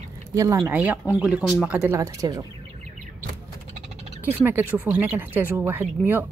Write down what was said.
يلا معايا ونقول لكم المقادير اللي غتحتاجوا. كيف ما كتشوفوا هنا كنحتاجوا واحد.